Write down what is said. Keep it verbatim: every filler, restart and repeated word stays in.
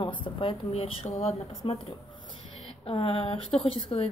Поэтому я решила, ладно, посмотрю. Что хочу сказать.